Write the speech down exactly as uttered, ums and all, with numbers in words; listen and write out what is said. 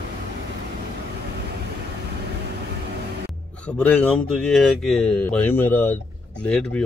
खबरें गम तो ये है कि भाई मेरा आज लेट भी।